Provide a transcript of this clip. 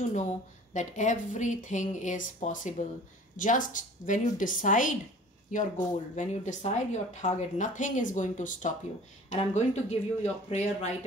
To know that everything is possible. Just when you decide your goal, when you decide your target, nothing is going to stop you. And I'm going to give you your prayer right.